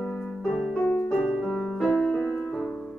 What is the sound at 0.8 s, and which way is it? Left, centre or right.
Music, left.